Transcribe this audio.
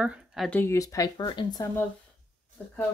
I do use paper in some of the covers.